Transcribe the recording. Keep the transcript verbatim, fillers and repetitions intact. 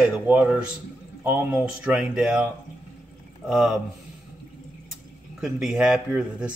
The water's almost drained out. Um, couldn't be happier that this